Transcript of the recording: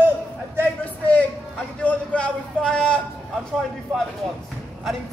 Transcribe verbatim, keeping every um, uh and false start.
And dangerous thing I can do on the ground with fire. I'll try and do five at once. And in